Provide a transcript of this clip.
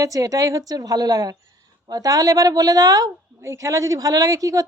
এটাই হচ্ছে ওর ভালো লাগা। তাহলে এবারে বলে দাও, এই খেলা যদি ভালো লাগে কী করতে?